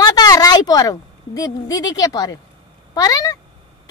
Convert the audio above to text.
म त राई पर्यो, दिदी के पर्यो? परेन।